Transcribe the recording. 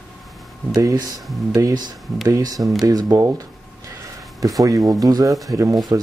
This, this, this and this bolt. Before you will do that, remove